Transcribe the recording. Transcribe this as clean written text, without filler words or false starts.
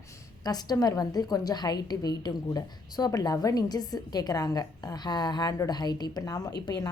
Customer வந்து கொஞ்சம் height வெயிட்டும் கூட. ஸோ அப்போ 11 இன்ச்சஸ் கேட்குறாங்க ஹேண்டோட ஹைட்டு. இப்போ நான்.